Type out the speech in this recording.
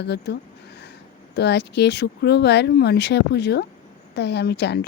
স্বাগত। তো আজকে শুক্রবার মনসা পুজো, তাই আমি চান।